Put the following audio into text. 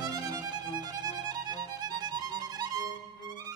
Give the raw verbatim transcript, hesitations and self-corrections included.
(no speech)